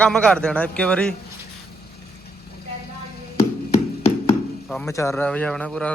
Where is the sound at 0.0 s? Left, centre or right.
Centre.